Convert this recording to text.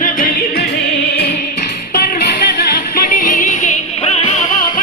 ಗಲಿಗಳೇ, ಪರ್ವತದ ಮಡಿಲಿಗೆ ಪ್ರಾಣವ.